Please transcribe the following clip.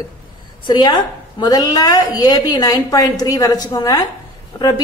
சரியா? முதல்ல AB 9.3 வரைச்சுக்கோங்க. அப்புறம்.